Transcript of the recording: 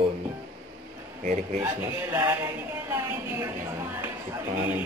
Merry Christmas. Ayan, si Panganay.